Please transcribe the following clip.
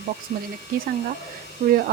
बॉक्समध्ये नक्की सांगा. व्हिडिओ.